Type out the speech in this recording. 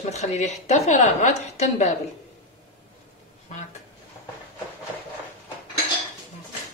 ما تخلي لي حتى فراغات حتى نبابل هاك.